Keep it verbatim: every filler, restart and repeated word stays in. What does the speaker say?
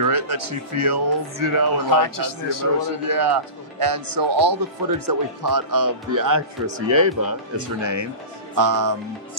That she feels, you know, and like has the emotion. Yeah. And so all the footage that we caught of the actress, Yeva is her name, um,